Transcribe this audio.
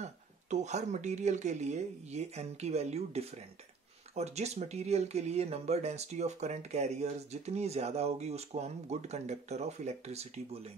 तो हर मटेरियल के लिए ये n की वैल्यू डिफरेंट है, और जिस मटेरियल के लिए number density of current carriers जितनी ज़्यादा होगी उसको हम good conductor of electricity बोलेंगे।